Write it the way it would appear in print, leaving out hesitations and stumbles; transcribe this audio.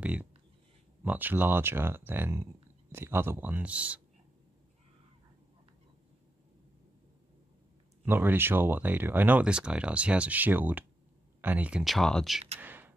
Be much larger than the other ones. Not really sure what they do. I know what this guy does. He has a shield and he can charge.